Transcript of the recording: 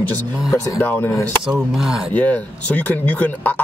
You just press it down and it's so mad. Yeah. So you can.